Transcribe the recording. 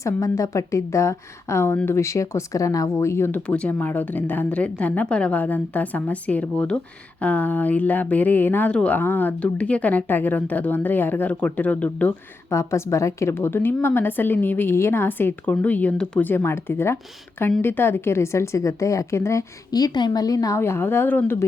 ಸಂಬಂಧಪಟ್ಟಿದ್ದ ಒಂದು ವಿಷಯಕ್ಕೋಸ್ಕರ ನಾವು ಈ ಒಂದು ಪೂಜೆ ಮಾಡೋದ್ರಿಂದ, ಅಂದರೆ ಧನಪರವಾದಂಥ ಸಮಸ್ಯೆ ಇರ್ಬೋದು, ಇಲ್ಲ ಬೇರೆ ಏನಾದರೂ ಆ ದುಡ್ಡಿಗೆ ಕನೆಕ್ಟ್ ಆಗಿರೋಂಥದ್ದು, ಅಂದರೆ ಯಾರಿಗಾರು ಕೊಟ್ಟಿರೋ ದುಡ್ಡು ವಾಪಸ್ ಬರೋಕ್ಕಿರ್ಬೋದು. ನಿಮ್ಮ ಮನಸ್ಸಲ್ಲಿ ನೀವು ಏನು ಆಸೆ ಇಟ್ಕೊಂಡು ಈ ಒಂದು ಪೂಜೆ ಮಾಡ್ತಿದ್ದೀರಾ, ಖಂಡಿತ ಅದಕ್ಕೆ ರಿಸಲ್ಟ್ ಸಿಗುತ್ತೆ. ಯಾಕೆಂದರೆ ಈ ಟೈಮಲ್ಲಿ ನಾವು ಯಾವುದಾದ್ರೂ ಒಂದು.